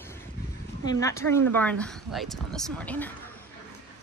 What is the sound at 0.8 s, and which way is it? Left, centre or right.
Speech, centre.